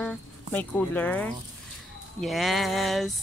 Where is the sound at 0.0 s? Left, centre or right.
Centre.